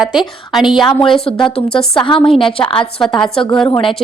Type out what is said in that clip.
जाते आणि यामुळे सुद्धा तुमचं 6 महिन्याच्या आत स्वतःचं घर होण्याचे.